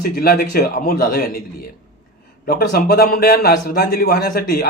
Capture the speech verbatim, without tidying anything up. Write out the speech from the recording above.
जिल्हाध्यक्ष अमोल जाधव यांनी दिली आहे. डॉक्टर संपदा मुंडे यांना श्रद्धांजली वाहण्यासाठी.